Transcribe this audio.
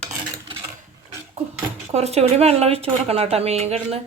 കുറച്ചുകൂടി വെള്ളം ഒഴിച്ച് കൊടുക്കണം കേട്ടോ. മീൻ കിടന്ന്.